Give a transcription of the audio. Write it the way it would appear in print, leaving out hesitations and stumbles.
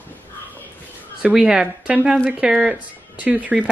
So we have 10 pounds of carrots, 2 3